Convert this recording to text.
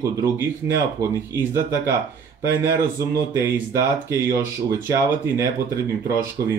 Drugih neophodnih izdataka, pa je nerazumno te izdatke još uvećavati nepotrebnim troškovima.